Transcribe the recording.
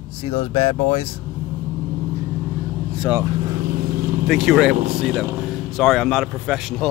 See those bad boys? So, I think you were able to see them. Sorry, I'm not a professional.